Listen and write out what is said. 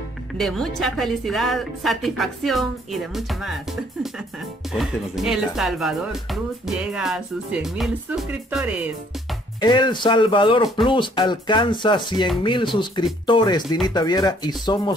De mucha felicidad, satisfacción y de mucho más. Cuéntenos, Dinita. El Salvador Plus llega a sus 100,000 suscriptores. El Salvador Plus alcanza 100,000 suscriptores, Dinita Viera, y somos